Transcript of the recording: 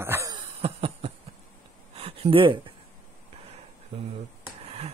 で、うん。